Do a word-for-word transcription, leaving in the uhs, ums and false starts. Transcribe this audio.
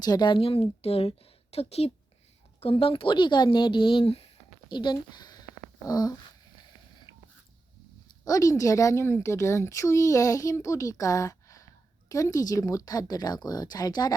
제라늄들, 특히 금방 뿌리가 내린 이런 어, 어린 제라늄들은 추위에 흰 뿌리가 견디질 못하더라고요. 잘 자라.